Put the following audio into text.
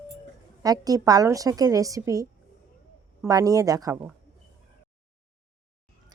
একটি পালং শাকের রেসিপি বানিয়ে দেখাবো।